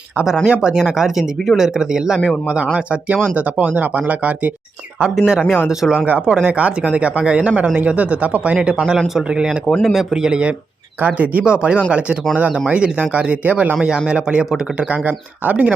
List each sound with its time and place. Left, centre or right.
0.4 s speech: centre
2.7 s speech: right
5.1 s speech: centre; by 8.5 s right
9.1 s speech: centre
11.0 s speech: right
11.4 s speech: right